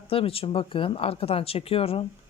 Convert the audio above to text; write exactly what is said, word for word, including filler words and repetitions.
Yaptığım için bakın arkadan çekiyorum.